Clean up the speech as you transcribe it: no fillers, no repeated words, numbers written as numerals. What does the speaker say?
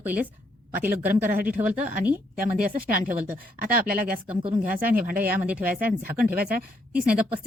पहिलेच पातेलं गरम करायसाठी ठेवलं आणि त्यामध्ये असं स्टँड ठेवलं. आता आपल्याला गॅस कम करून घ्यायचा आहे आणि हे भांडं यामध्ये ठेवायचं आहे आणि झाकण ठेवायचं आहे. 30 नाही तर 35.